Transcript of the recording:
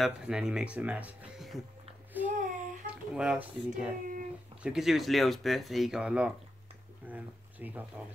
Up and then he makes a mess. Yeah, happy What else did he get? So because it was Leo's birthday, he got a lot. So he got obviously.